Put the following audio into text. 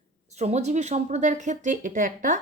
শ্রমজীবী সম্প্রদায়ের ক্ষেত্রে এটা একটা।